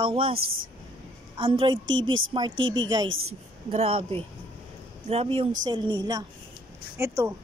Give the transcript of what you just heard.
Bawas. Android TV, Smart TV, guys. Grabe. Grabe yung sale nila. Ito.